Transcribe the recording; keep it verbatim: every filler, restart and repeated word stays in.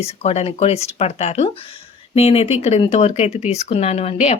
తీసుకోవడానికి కూడా ఇష్టపడతారు. నేనైతే ఇక్కడ ఇంతవరకు అయితే తీసుకున్నాను అండి.